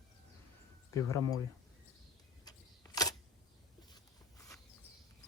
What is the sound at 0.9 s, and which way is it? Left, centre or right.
Speech, centre.